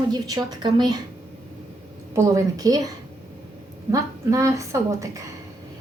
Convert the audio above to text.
Дівчатка, ми половинки на салатик.